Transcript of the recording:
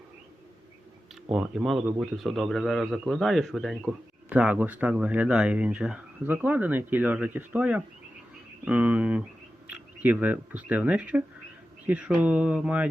О, і мало би бути все добре. Зараз закладаю швиденько. Так, ось так виглядає він же закладений, ті лежать і стоя. Ті випустив нижче, ті, що мають.